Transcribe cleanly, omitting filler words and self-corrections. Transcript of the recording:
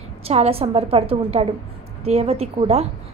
చాలా సంబరపడుతూ ఉంటాడు. రేవతి కూడా.